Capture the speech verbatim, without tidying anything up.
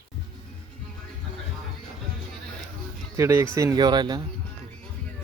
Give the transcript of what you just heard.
तिकडे एक सीन घेऊन राहिला.